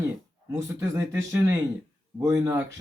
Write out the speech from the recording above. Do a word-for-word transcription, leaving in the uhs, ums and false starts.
Мусите знайти ще нині, бо інакше.